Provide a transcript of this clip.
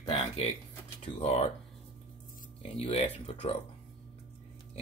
Pound cake is too hard, and you asking for trouble.